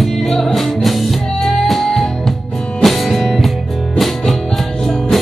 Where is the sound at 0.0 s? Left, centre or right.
Centre.